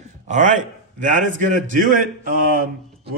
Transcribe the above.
All right, that is gonna do it.